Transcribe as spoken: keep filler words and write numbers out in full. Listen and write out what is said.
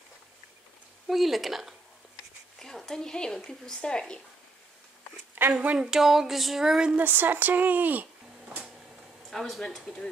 What are you looking at? God, don't you hate when people stare at you? And when dogs ruin the settee? I was meant to be doing